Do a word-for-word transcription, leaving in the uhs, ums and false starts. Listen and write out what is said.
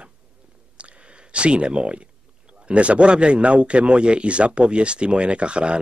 Sine moj, ne zaboravljaj nauke moje i zapovijesti moje neka hrane.